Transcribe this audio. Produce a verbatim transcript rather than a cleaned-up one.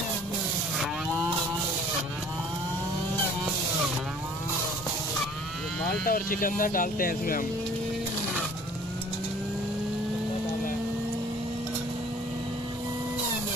ये माल्टा और चुकंदर डालते हैं इसमें हम।